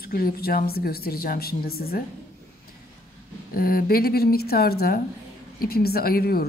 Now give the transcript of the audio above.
Püskül yapacağımızı göstereceğim şimdi size. Belli bir miktarda ipimizi ayırıyoruz.